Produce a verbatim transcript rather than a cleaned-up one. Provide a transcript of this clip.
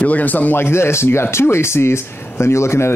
You're looking at something like this and you got two A Cs, then you're looking at a